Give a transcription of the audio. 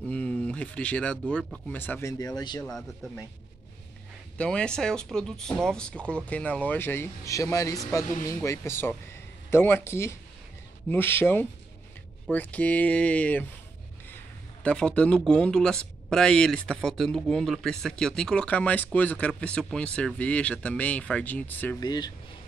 Um refrigerador para começar a vender ela gelada também. Então esses aí são os produtos novos que eu coloquei na loja aí. Chamariz para domingo aí, pessoal. Estão aqui no chão porque tá faltando gôndolas para eles, tá faltando gôndola para isso aqui. Eu tenho que colocar mais coisa, eu quero ver se eu ponho cerveja também, fardinho de cerveja.